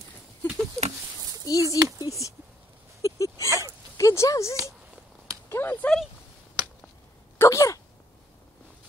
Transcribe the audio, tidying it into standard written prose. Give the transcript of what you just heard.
Easy, easy. Good job, Susie. Come on, Sunny. Go get her.